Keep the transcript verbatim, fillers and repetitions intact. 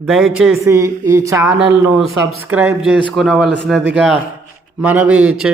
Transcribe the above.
దయచేసి ఈ ఛానల్ను సబ్స్క్రైబ్ చేసుకునవలసినదిగా మనవి.